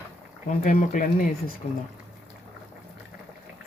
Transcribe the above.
వంకాయ ముక్కలన్నీ వేసేసుకుందాం.